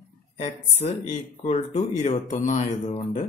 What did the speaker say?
X equal to 21 ആയതുകൊണ്ട്.